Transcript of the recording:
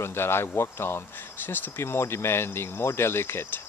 That I worked on seems to be more demanding, more delicate.